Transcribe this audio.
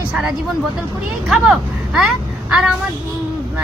সারা জীবন বোতল কুড়িয়েই খাবো। হ্যাঁ, আর আমার।